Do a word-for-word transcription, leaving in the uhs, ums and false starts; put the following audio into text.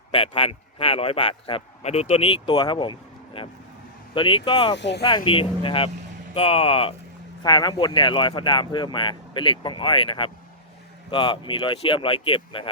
แปดพันห้าร้อย บาทครับ มาดูตัวนี้อีกตัวครับผมนะครับ ตัวนี้ก็โครงสร้างดีนะครับ ก็ คานข้างบนเนี่ยรอยเขาดามเพิ่มมาเป็นเหล็กป้องอ้อยนะครับ ก็มีรอยเชื่อมรอยเก็บนะครับ